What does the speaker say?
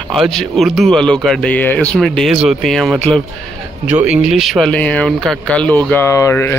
आज उर्दू वालों का डे है, इसमें डेज़ होते हैं, मतलब जो इंग्लिश वाले हैं उनका कल होगा और।